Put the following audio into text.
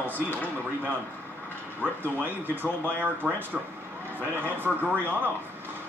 Zeal, and the rebound ripped away and controlled by Eric Brandstrom. Fed ahead for Gurianov.